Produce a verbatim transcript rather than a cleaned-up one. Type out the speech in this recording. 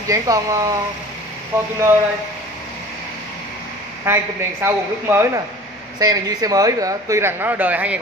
Dáng con uh, Fortuner đây, hai cụm đèn sau còn rất mới nè, xe này như xe mới vậy đó. Tuy rằng nó đời hai.